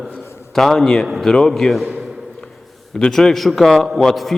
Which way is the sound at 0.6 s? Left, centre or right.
Centre.